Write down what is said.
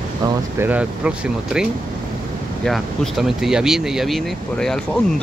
Vamos a esperar el próximo tren. Ya, justamente ya viene, por allá al fondo.